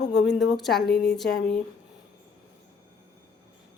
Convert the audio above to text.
গোবিন্দভোগ চাল নিয়ে নিয়েছি আমি।